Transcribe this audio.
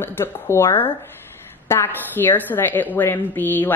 Decor back here so that it wouldn't be